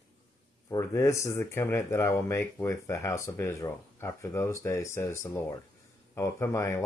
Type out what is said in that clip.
For this is the covenant that I will make with the house of Israel after those days, says the Lord. I will put my